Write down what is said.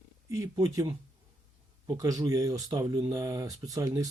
І потім покажу, я його ставлю на спеціальний.